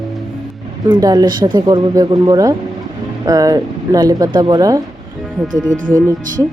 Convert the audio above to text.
ডালের সাথে করবো বেগুন বড়া আর নালি পাতা বড়া, এদিকে ধুয়ে নিচ্ছি।